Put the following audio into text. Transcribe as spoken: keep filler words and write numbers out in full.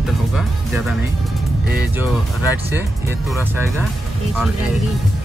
होगा, ज़्यादा नहीं। ये जो राइट से ये थोड़ा सा आएगा और ये।